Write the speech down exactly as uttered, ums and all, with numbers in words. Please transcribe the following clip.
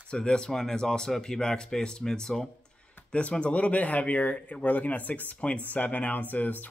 So this one is also a Pebax based midsole. This one's a little bit heavier. We're looking at six point seven ounces,